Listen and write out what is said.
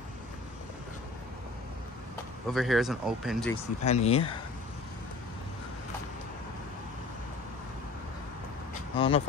Over here is an open JCPenney. I don't know if